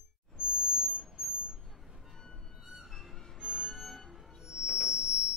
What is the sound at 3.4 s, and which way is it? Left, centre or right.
Vehicle, right.